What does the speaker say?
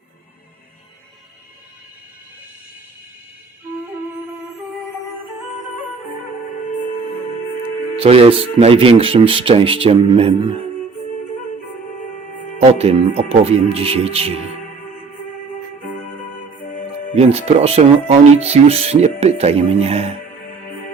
Co jest największym szczęściem mym? O tym opowiem dzisiaj ci. Więc proszę, o nic już nie pytaj mnie.